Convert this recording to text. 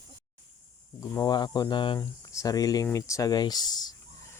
Gumawa ako ng sariling mitsa, guys.